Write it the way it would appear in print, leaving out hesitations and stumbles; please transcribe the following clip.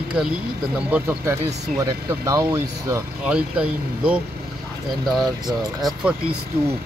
The numbers of terrorists who are active now is all-time low, and our effort is to